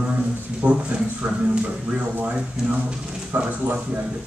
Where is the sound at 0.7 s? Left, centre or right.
Right.